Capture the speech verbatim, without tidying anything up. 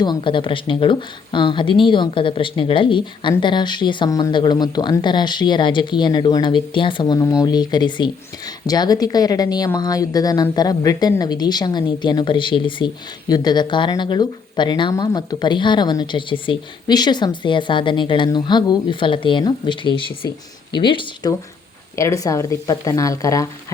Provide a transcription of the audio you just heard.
ಅಂಕದ ಪ್ರಶ್ನೆಗಳು. ಹದಿನೈದು ಅಂಕದ ಪ್ರಶ್ನೆಗಳಲ್ಲಿ ಅಂತಾರಾಷ್ಟ್ರೀಯ ಸಂಬಂಧಗಳು ಮತ್ತು ಅಂತಾರಾಷ್ಟ್ರೀಯ ರಾಜಕೀಯ ನಡುವಣ ವ್ಯತ್ಯಾಸವನ್ನು ಮೌಲ್ಯೀಕರಿಸಿ. ಜಾಗತಿಕ ಎರಡನೆಯ ಮಹಾಯುದ್ಧದ ನಂತರ ಬ್ರಿಟನ್ನ ವಿದೇಶಾಂಗ ನೀತಿಯನ್ನು ಪರಿಶೀಲಿಸಿ. ಯುದ್ಧದ ಕಾರಣಗಳು, ಪರಿಣಾಮ ಮತ್ತು ಪರಿಹಾರವನ್ನು ಚರ್ಚಿಸಿ. ವಿಶ್ವಸಂಸ್ಥೆಯ ಸಾಧನೆಗಳನ್ನು ಹಾಗೂ ವಿಫಲತೆಯನ್ನು ವಿಶ್ಲೇಷಿಸಿ. ಇವಿಷ್ಟು ಎರಡು ಸಾವಿರದ ಇಪ್ಪತ್ತ ನಾಲ್ಕರ.